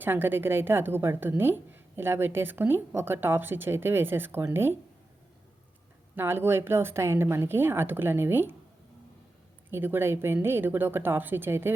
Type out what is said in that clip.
చంక దగ్గర అయితే అతుకు పడుతుంది. ఇలా పెట్టేసుకుని ఒక టాప్ స్టిచ్ అయితే వేసేసుకోండి. నాలుగు వైపులా వస్తాయండి మనకి అతుకులు అనేవి. ఇది కూడా అయిపోయింది. ఇది కూడా ఒక టాప్ స్టిచ్ అయితే.